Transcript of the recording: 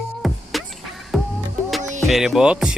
Feribot.